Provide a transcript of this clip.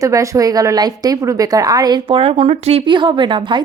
তো ব্যাস হয়ে গেল, লাইফটাই পুরো বেকার, আর এরপর আর কোনো ট্রিপই হবে না ভাই।